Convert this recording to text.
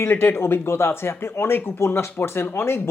Related অভিজ্ঞতা আছে, আপনি অনেক উপন্যাস পড়ছেন, অনেক।